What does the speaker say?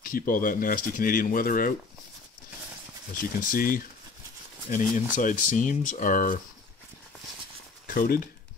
Keep all that nasty Canadian weather out. As you can see, any inside seams are coated.